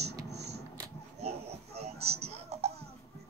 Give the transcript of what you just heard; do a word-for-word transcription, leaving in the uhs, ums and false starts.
What a monster.